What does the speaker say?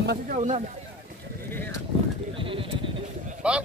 Masih jauh, nah. Bang.